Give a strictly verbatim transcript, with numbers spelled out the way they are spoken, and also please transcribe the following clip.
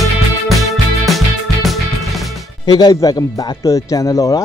Hey guys, welcome back to the channel. और।